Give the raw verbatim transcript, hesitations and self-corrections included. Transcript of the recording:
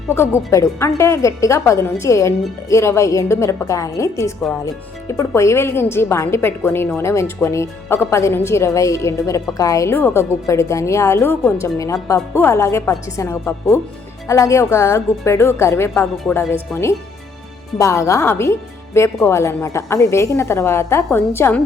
ఒక గుప్పెడు అంటే గట్టిగా పది నుంచి ఇరవై ఎండు మిరపకాయల్ని తీసుకోవాలి. ఇప్పుడు పొయ్యి వెలిగించి బాండి పెట్టుకొని నూనె వెంచుకొని ఒక పది నుంచి ఇరవై ఎండు మిరపకాయలు, ఒక గుప్పెడు ధనియాలు, కొంచెం మినప్పప్పు, అలాగే పచ్చిశనగపప్పు, అలాగే ఒక గుప్పెడు కరివేపాకు కూడా వేసుకొని బాగా అవి వేపుకోవాలన్నమాట. అవి వేగిన తర్వాత కొంచెం.